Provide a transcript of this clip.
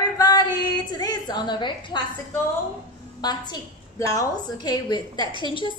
Everybody, today it's on a very classical batik blouse, okay, with that clinches.